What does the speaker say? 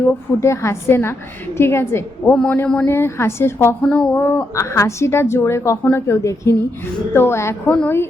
ও ফুটে হাসে না, ঠিক আছে, ও মনে মনে হাসে, কখনো ও হাসিটা জোরে কখনো কেউ দেখিনি। তো এখন ওই।